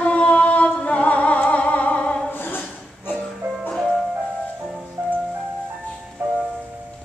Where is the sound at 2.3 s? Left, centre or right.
Left.